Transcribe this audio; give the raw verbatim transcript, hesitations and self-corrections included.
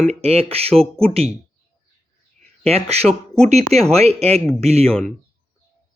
একশো কোটি, একশো কোটিতে হয় এক বিলিয়ন।